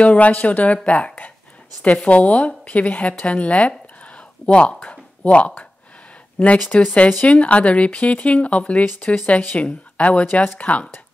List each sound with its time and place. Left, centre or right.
0.0 s speech: left
10.2 s speech: left